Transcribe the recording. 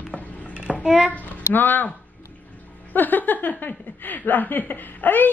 Ngon không? Lại. Ý.